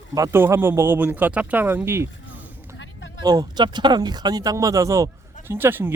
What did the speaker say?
맛도 한번 먹어보니까 짭짤한 게 간이 딱 맞아서 진짜 신기해.